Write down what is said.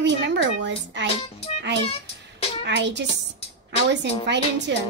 Remember was I was invited into a